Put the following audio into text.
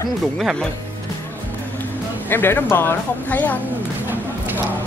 Đụng cái hàm luôn. Em để nó mờ nó không thấy anh.